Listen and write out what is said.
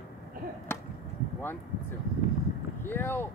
1, 2. Heel.